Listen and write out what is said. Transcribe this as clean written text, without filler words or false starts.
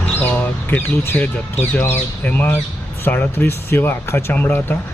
કેટલું છે જથ્થો છે. એમાં 37 જેવા આખા ચામડા હતા.